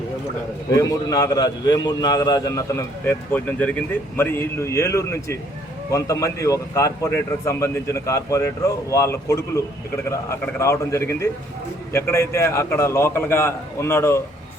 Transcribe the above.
వేమూరు నాగరాజు అన్న అతను పేరు పోయడం జరిగింది. మరి వీళ్ళు ఏలూరు నుంచి కొంతమంది ఒక కార్పొరేటర్కి సంబంధించిన కార్పొరేటరు వాళ్ళ కొడుకులు అక్కడికి రావడం జరిగింది. ఎక్కడైతే అక్కడ లోకల్గా ఉన్నాడో